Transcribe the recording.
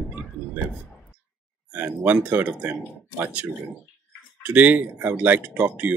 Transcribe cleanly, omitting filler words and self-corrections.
People live, and 1/3 of them are children. Today, I would like to talk to you.